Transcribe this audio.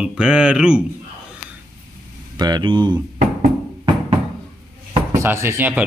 Baru. Sasisnya baru.